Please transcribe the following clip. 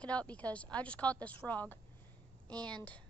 It out because I just caught this frog, and